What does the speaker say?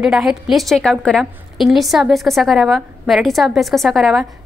आहेत, please checkout करा. इंग्लिशचा अभ्यास कसा करावा, मराठीचा अभ्यास कसा करावा.